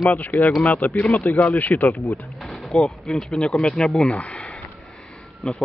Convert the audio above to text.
Automatiškai, jeigu meta pirmą, tai gali šitas būt. Ko, principe, niekuomet nebūna. Nes